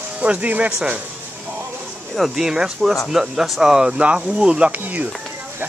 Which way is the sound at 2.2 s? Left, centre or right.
Centre.